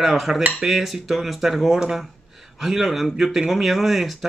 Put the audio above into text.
Bajar de peso y todo, no estar gorda. Ay, la verdad, yo tengo miedo de estar.